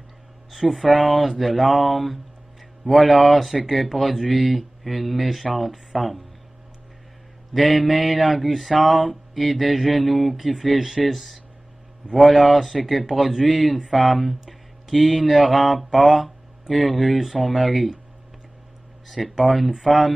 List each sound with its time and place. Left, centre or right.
0.5 s mantra: centre
7.5 s mantra: centre
14.4 s a sound: centre
19.2 s mantra: centre